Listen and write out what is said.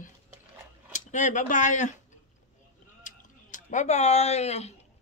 Hey, bye bye. Bye bye.